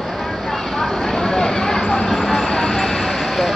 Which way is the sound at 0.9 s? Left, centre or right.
Centre.